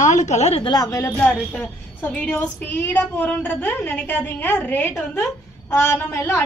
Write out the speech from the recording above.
4 colour இதில் அவைலபிளாக இருக்குது. ஸோ வீடியோவை ஸ்பீடாக போகிறோன்றது நினைக்காதீங்க. ரேட் வந்து நம்ம எல்லாம்.